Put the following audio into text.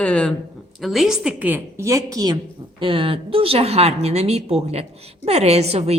Листики, які дуже гарні, на мій погляд, березовий.